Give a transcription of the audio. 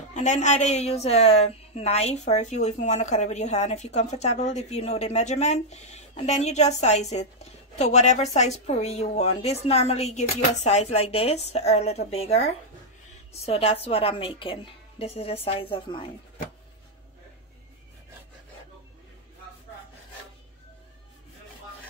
And then either you use a knife, or if you even want to cut it with your hand, if you're comfortable, if you know the measurement. And then you just size it to whatever size puri you want. This normally gives you a size like this or a little bigger. So that's what I'm making. This is the size of mine.